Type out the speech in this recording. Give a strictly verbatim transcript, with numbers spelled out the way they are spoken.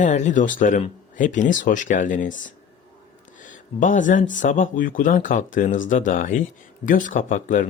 Değerli dostlarım, hepiniz hoş geldiniz. Bazen sabah uykudan kalktığınızda dahi göz kapaklarınız